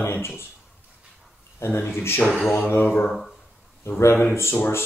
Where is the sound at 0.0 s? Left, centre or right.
Left.